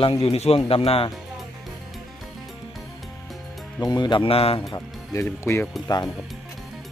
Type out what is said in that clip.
ลังอยู่ในช่วงดำนา ลงมือดำนานะครับ เดี๋ยวจะไปคุยกับคุณตานะครับ